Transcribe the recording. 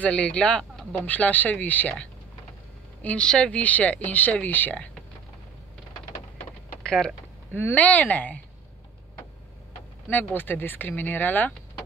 Zalegla, bom šla še višje. In še višje in še višje. Ker mene ne boste diskriminirala.